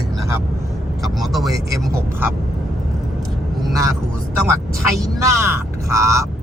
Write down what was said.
นะครับ กับมอเตอร์เวย์ M6 ครับ มุ่งหน้าสู่จังหวัดชัยนาทครับ